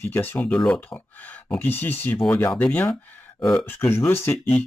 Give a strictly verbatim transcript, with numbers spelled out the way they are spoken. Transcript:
De l'autre. Donc ici, si vous regardez bien, euh, ce que je veux, c'est I.